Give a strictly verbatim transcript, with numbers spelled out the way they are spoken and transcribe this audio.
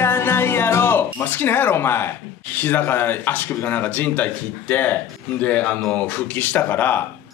らないやろ。まあ、好きなんやろお前。膝か足首かなんか靭帯切って、んであの復帰したから。